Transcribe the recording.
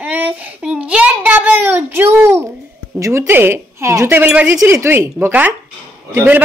ZW জু। জুতে? হ্যাঁ। জুতে bell বাজিয়েছিলি তুই বোকা? তুই বেল।